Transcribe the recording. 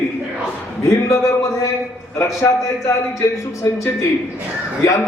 भीमनगरमध्ये रक्षाताईचा आणि चैनसुख संचेती यांचा.